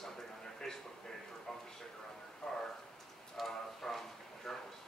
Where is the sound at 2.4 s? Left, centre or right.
Left.